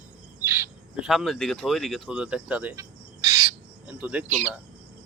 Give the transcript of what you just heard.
সামনের দিকে থো, ওইদিকে থো, দেখতে দে, তো দেখতো না।